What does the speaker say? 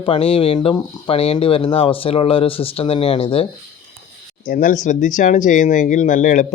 പണി വീണ്ടും പണിയേണ്ടി വരുന്ന അവസ്ഥയിലുള്ള ഒരു സിസ്റ്റം തന്നെയാണിത്. എന്നാൽ ശ്രദ്ധിച്ചാണ് ചെയ്യുന്നതെങ്കിൽ നല്ല എളുപ്പ.